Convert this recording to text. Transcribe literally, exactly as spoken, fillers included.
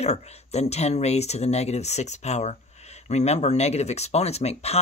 Than ten raised to the negative sixth power. Remember, negative exponents make